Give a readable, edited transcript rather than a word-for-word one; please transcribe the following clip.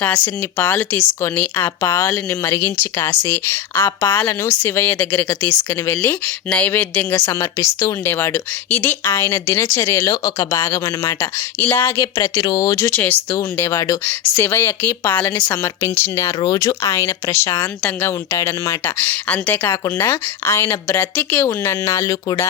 కాసిన్ని పాలు తీసుకొని ఆ పాలుని మరిగించి కాసి ఆ పాలను శివయ్య దగ్గరకు తీసుకుని వెళ్ళి నైవేద్యంగా సమర్పిస్తూ ఉండేవాడు. ఇది ఆయన దినచర్యలో ఒక భాగం అన్నమాట. ఇలాగే ప్రతిరోజు చేస్తూ ఉండేవాడు. శివయ్యకి పాలని సమర్పించిన రోజు ఆయన ప్రశాంతంగా ఉంటాడనమాట. అంతేకాకుండా ఆయన బ్రతికి ఉన్నన్నాళ్ళు కూడా.